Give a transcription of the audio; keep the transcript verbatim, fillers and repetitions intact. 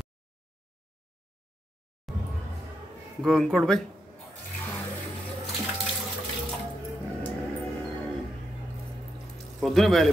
ఇంకో ఇంకోటి పోయి పొద్దునే పోయాలి.